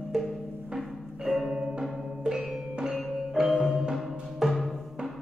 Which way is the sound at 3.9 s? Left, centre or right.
Centre.